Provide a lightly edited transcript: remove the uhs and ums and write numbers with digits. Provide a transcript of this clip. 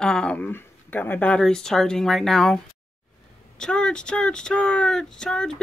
Got my batteries charging right now. Charge, charge, charge, charge.